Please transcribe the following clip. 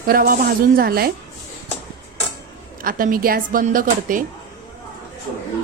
रवा भाजून झालाय. आता मी गॅस बंद करते.